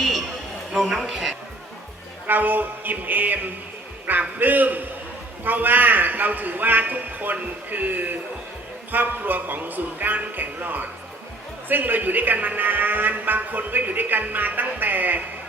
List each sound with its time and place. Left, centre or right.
0.7 s a woman's voice: centre
2.2 s a man's voice: right